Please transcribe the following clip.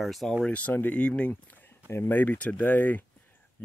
It's already Sunday evening, and maybe today